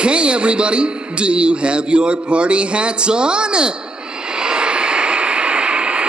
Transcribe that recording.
Okay, everybody, do you have your party hats on?